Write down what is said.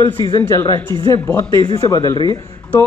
Season चल रहा है, चीज़ें बहुत तेज़ी से बदल रही है। तो।